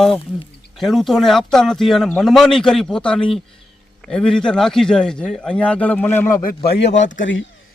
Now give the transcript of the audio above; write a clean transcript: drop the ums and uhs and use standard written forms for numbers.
ખેડૂતોને આપતા નથી અને મનમાની કરી પોતાની એવી રીતે નાખી જાય છે. અહીંયા આગળ મને હમણાં એક ભાઈએ વાત કરી.